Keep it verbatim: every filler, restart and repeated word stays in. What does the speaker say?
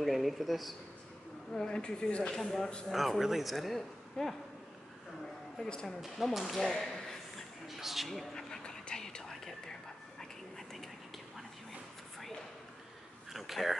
We're gonna need for this? Uh, entry fee's like ten bucks. And Oh, really? Is that it? Yeah. I think it's ten or no more than twelve. It's cheap. I'm not gonna tell you till I get there, but I can. I think I can get one of you in for free. I don't care.